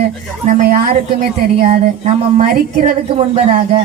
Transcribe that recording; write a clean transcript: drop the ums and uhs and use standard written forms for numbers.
நம்ம யாருக்குமே தெரியாது. நம்ம மரிக்கிறதுக்கு முன்பதாக.